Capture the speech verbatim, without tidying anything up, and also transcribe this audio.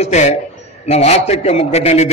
ಸಂಸ್ಥೆ ನಾವು ಆಸ್ತಿಕ ಮುಗ್ಗಟ್ಟಿನಲ್ಲಿದ್ದೇವೆ.